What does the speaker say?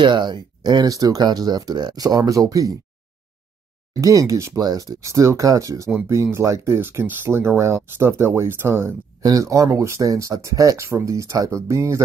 Yeah, and is still conscious after that. This armor's OP. Again gets blasted. Still conscious when beings like this can sling around stuff that weighs tons. And his armor withstands attacks from these type of beings.